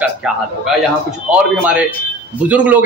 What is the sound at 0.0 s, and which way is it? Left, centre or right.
A man's voice, centre.